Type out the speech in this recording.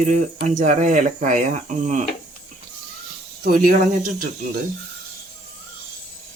ഒരു 5-6 ഏലക്കായ ഒന്ന് തൊലി കളഞ്ഞിട്ടിട്ടിട്ടുണ്ട്.